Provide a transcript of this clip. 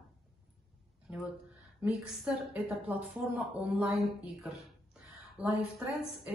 Вот. Mixter – это платформа онлайн-игр. LifeTrends –